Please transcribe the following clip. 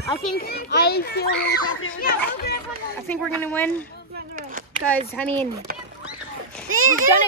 I think I feel really confident with us. I think we're gonna win. Because, I mean, we've done it.